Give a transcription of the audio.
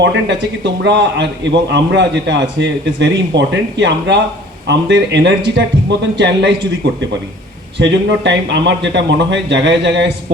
Important আছে কি তোমরা আর এবং আমরা যেটা আছে, it is very important কি আমরা আমাদের এনার্জিটা ঠিক মতন চ্যানেলাইজ যদি করতে পারি। সেজন্য টাইম আমার যেটা মনে হয় জায়গায় জায়গায়।